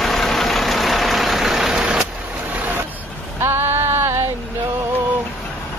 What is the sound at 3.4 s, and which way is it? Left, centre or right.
Music, right.